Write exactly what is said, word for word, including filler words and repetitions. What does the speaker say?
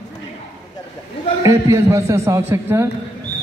A P S versus South Sector.